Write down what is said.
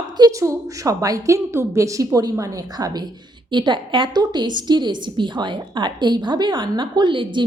কিছু সবাই কিন্তু বেশি পরিমাণে খাবে। এটা এত টেস্টি রেসিপি হয়। আর এইভাবে রান্না করলে যে